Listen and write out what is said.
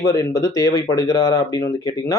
என்பது தேவைப்படுகிறாரா அப்படின்னு வந்து கேட்டிங்கன்னா.